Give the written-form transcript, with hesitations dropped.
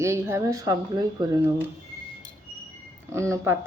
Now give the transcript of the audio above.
এইভাবে সবগুলোই করে নেব। অন্য পাত্র।